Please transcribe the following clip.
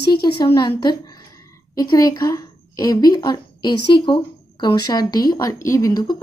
के समानांतर एक रेखा AB और AC को क्रमशः D और E बिंदु पर।